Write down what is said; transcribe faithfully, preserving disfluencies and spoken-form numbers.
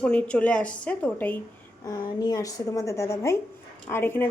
পনির চলে আসছে, তো ওটাই নিয়ে আসছে তোমাদের দাদাভাই। আর এখানে।